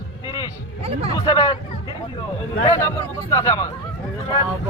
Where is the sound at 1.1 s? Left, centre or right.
Centre.